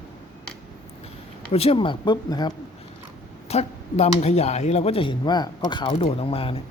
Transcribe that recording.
พอเชื่อมหมากปุ๊บนะครับ ถ้าดำขยายเราก็จะเห็นว่าพอขาวโดดออกมาเนี่ย